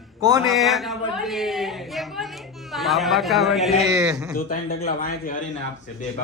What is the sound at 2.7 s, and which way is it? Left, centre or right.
Speech, centre.